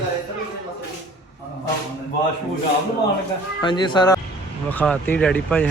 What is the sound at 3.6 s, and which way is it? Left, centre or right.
Speech, centre.